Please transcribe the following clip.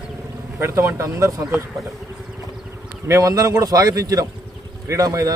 పెడతామంటే అందరూ సంతోషపడ్డారు. మేమందరం కూడా స్వాగతించినాం క్రీడా మైదానం.